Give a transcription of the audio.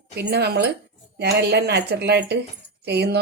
പിന്നെ ഞാനെല്ലാം നാച്ചുറലായിട്ട് ചെയ്യുന്ന.